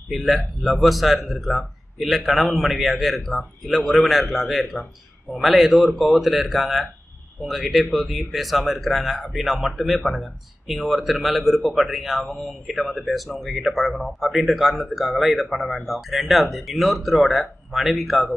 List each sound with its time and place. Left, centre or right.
0.1 s speech: centre